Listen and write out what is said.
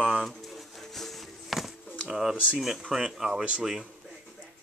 The cement print, obviously.